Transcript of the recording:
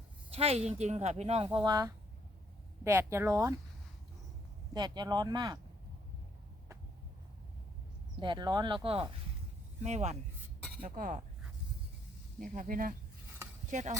ใช่จริง ๆ ค่ะพี่น้องเพราะว่า แดดจะร้อน แดดจะร้อนมาก แดดร้อนแล้วก็ไม่หวั่น แล้วก็ นี่ค่ะพี่น้องเช็ดเอา